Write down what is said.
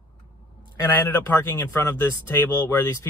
And I ended up parking in front of this table where these people